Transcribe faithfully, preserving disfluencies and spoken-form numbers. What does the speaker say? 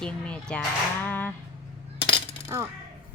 ริงๆแม่จ๋า อ้าว